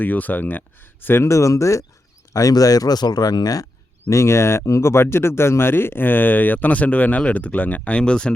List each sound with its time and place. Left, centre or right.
0.0 s speech: left
1.0 s speech: left
4.1 s speech: left; by 8.3 s centre